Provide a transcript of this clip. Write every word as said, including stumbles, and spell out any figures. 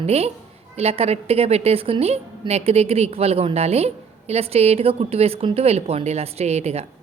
ఇలా కరెక్ట్గా పెట్టేసుకుని నెక్ దగ్గర ఈక్వల్గా ఉండాలి. ఇలా స్ట్రేట్గా కుట్టు వేసుకుంటూ వెళ్ళిపోండి. ఇలా స్ట్రేట్గా.